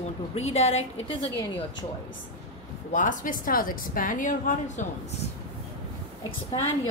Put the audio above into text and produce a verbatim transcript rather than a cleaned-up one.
Want to redirect, it is again your choice. Vast vistas, expand your horizons. Expand your